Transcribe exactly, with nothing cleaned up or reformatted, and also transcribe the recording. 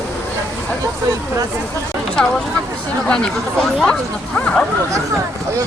Ciało, że faktycznie no dla niego to było. No tak.